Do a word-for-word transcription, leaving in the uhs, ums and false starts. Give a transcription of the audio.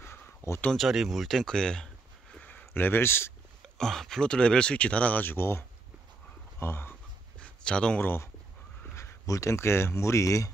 오 톤짜리 물탱크에 레벨 스, 아, float level 스위치 달아가지고 어, 자동으로 물탱크에 물이.